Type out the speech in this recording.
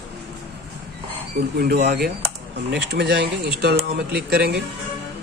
Window आ गया। हम next में जाएंगे, इंस्टॉल now में क्लिक करेंगे।